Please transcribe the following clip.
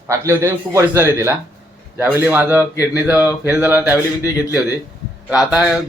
फाटले होते, खूप वर्ष झाले तिला. ज्यावेळी माझं किडनीचं फेल झाला त्यावेळी मी ते घेतले होते. तर आता.